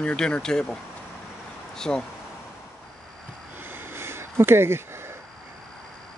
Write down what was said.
Your dinner table. So, okay.